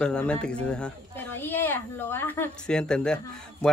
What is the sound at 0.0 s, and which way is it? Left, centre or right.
A woman's voice, centre.